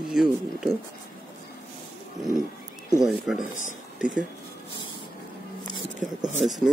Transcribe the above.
ये हो गया बेटा y का डैश, ठीक है। क्या कहा इसने?